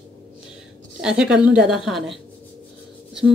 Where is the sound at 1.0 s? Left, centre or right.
Centre.